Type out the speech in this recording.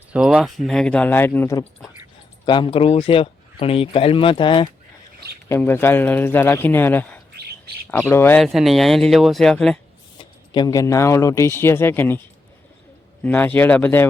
જોવા મેં કીધું આ લાઇટનું થોડુંક કામ કરવું છે, પણ એ કાલમાં થાય, કેમ કે કાલ રજા રાખીને આપણો વાયર છે ને એ અહીંયા લઈ લેવો છે આખલે, કેમ કે ના ઓલો ટીસીએ છે કે નહીં, ના શેડા બધા.